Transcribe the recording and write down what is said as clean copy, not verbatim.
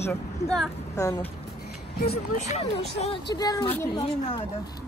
Да. А ну. Ты же будешь, что тебе Смотри, не надо.